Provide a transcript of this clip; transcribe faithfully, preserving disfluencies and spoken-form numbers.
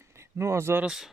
Ну, а зараз.